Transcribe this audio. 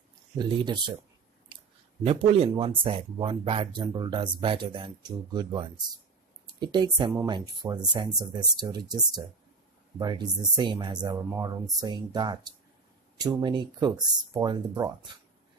Leadership. Napoleon once said, "One bad general does better than two good ones." It takes a moment for the sense of this to register, but it is the same as our modern saying that too many cooks spoil the broth.